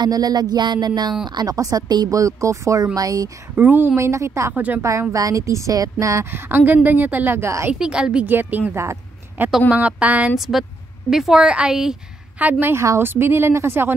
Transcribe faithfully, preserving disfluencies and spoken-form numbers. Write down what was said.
Ano, lalagyanan ng ano ko sa table ko for my room. May nakita ako dyan parang vanity set na ang ganda niya talaga. I think I'll be getting that. Etong mga pants. But before I had my house, binila na kasi ako.